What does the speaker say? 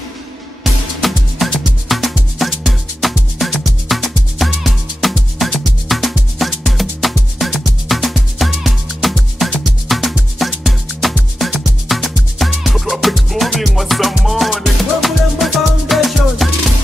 Tropics booming was some morning. Mulembo Foundation.